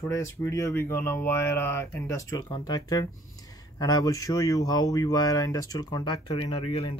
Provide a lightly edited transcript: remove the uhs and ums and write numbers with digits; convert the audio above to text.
Today's video we're gonna wire a industrial contactor, and I will show you how we wire an industrial contactor in a real